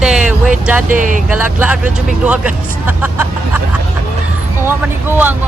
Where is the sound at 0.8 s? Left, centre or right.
Right.